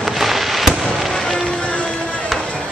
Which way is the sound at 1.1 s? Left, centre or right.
Centre.